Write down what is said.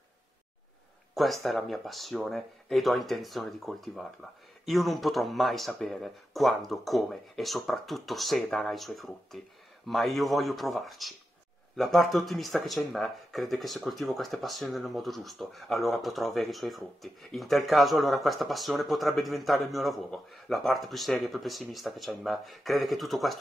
Questa è la mia passione ed ho intenzione di coltivarla. Io non potrò mai sapere quando, come e soprattutto se darà i suoi frutti, ma io voglio provarci. La parte ottimista che c'è in me crede che se coltivo queste passioni nel modo giusto, allora potrò avere i suoi frutti. In tal caso, allora questa passione potrebbe diventare il mio lavoro. La parte più seria e più pessimista che c'è in me crede che tutto questo